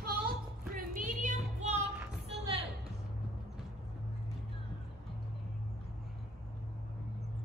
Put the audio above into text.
Halt through medium walk salute.